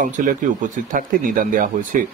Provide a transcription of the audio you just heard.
কাউন্সিলরকে উপস্থিত থাকতে নিদান দেওয়া হয়েছে।